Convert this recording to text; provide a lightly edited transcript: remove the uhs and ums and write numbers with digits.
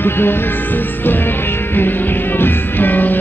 The voices go.